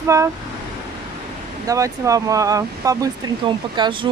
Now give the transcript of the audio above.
Давайте вам по-быстренькому покажу.